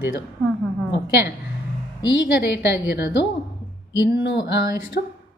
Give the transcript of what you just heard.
ಇದು. ಓಕೆ, ಈಗ ರೇಟ್ ಆಗಿರೋದು ಇನ್ನು ಎಷ್ಟು?